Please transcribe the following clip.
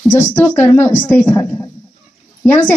जस्तो कर्म उस्तै फल। य्हाङसे।